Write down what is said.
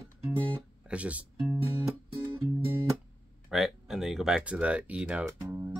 It's just, right? And then you go back to the E note.